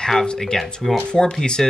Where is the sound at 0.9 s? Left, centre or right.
Left.